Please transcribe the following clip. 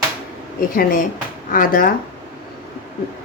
এখানে আদা।